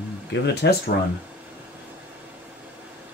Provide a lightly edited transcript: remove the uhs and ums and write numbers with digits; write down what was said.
Give it a test run.